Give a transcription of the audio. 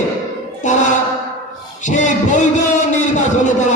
তারা সেই বৈধ নির্বাচনে তারা।